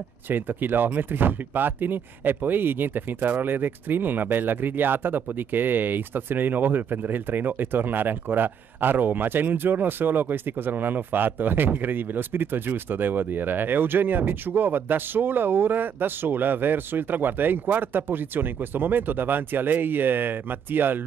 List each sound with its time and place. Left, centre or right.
0.3 s speech: right